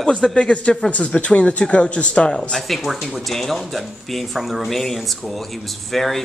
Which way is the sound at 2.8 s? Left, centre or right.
Centre.